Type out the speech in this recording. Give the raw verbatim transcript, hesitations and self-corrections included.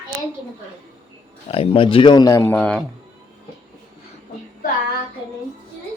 ఏం కింద పడి? అవి మజ్జిగ ఉన్నాయమ్మా. అబ్బా, అక్కడి నుంచి.